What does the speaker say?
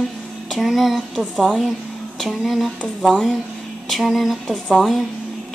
Turning up the volume, turning up the volume, turning up the volume.